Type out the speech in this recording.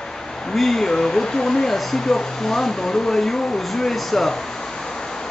Oui, retourner à Cedar Point dans l'Ohio aux USA.